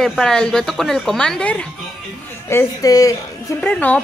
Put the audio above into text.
Para el dueto con el Komander. Siempre no,